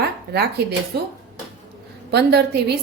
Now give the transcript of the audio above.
રાખી દેશું. 15થી 20.